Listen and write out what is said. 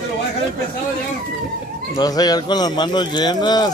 Vas a llegar con las manos llenas.